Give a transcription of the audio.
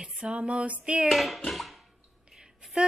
It's almost there.